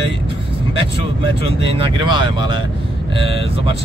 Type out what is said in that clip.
Meczu nie nagrywałem, ale zobaczycie.